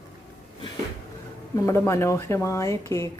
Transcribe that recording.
നമ്മുടെ മനോഹരമായ കേക്ക്.